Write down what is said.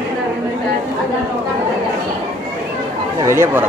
வெளியே போகிற.